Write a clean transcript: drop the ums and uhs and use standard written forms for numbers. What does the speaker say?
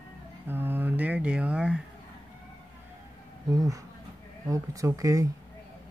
So there they are. Ooh, hope it's okay.